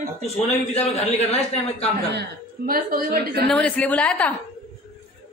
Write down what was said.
अब तू सोने भी पिज्जा में घर नहीं करना है इस टाइम, एक काम कर। बस हो गई। तुमने मुझे इसलिए बुलाया था?